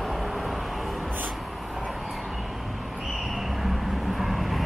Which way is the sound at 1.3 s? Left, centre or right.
Centre.